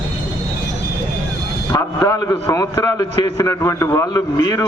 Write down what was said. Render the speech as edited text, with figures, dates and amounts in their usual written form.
14 సంవత్సరాలు చేసినటువంటి వాళ్ళు మీరు.